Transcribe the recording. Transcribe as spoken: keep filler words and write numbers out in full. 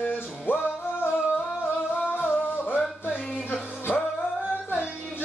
Whoa, Earth Angel, Earth Angel.